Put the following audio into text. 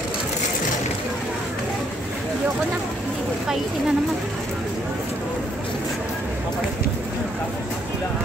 Ayoko na. Hindi, spicy na naman.